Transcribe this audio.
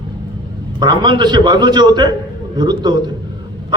ब्राह्मण जसे बाजूचे होते, विरुद्ध होते.